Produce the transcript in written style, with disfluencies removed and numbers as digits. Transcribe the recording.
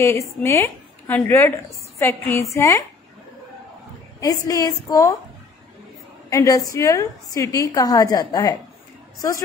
इसमें 100 फैक्ट्रीज हैं, इसलिए इसको इंडस्ट्रियल सिटी कहा जाता है। सो।